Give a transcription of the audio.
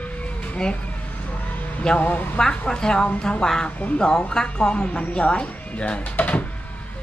Thiệt. Dầu bác có theo ông theo bà cũng độ các con mình giỏi. Dạ.